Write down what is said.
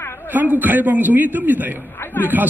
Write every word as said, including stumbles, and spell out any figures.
한국 가요방송이 뜹니다요. 우리 가수.